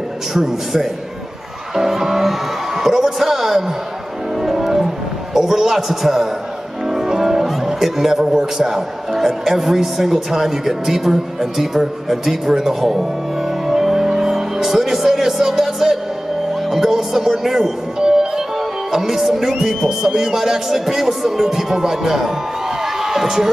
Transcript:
True thing. But over time, over lots of time, it never works out. And every single time you get deeper and deeper and deeper in the hole. So then you say to yourself, that's it. I'm going somewhere new. I'll meet some new people. Some of you might actually be with some new people right now. But you heard